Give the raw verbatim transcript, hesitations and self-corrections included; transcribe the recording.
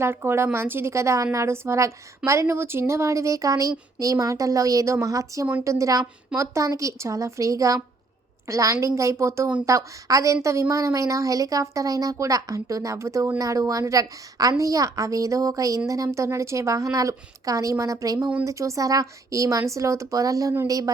మాట్లాడుకోవడం మంచిది కదా అన్నాడు స్వరాగ్. మరి నువ్వు చిన్నవాడివే కానీ నీ మాటల్లో ఏదో మహత్యం ఉంటుందిరా. మొత్తానికి చాలా ఫ్రీగా ల్యాండింగ్ అయిపోతూ ఉంటావు, అదెంత విమానమైనా హెలికాప్టర్ అయినా కూడా అంటూ నవ్వుతూ ఉన్నాడు అనురాగ్. అన్నయ్య, అవేదో ఒక ఇంధనంతో నడిచే వాహనాలు, కానీ మన ప్రేమ ఉంది చూసారా, ఈ మనసులోతు పొరల్లో నుండి.